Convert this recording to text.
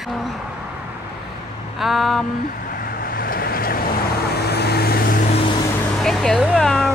Cái chữ.